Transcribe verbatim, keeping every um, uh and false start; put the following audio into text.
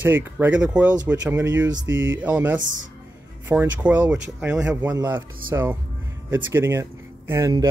Take regular coils, which I'm gonna use the L M S four inch coil, which I only have one left, so it's getting it. And, uh,